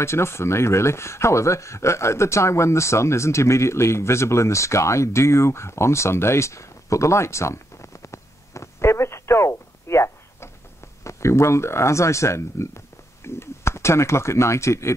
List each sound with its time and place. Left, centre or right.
0.0 s speech: left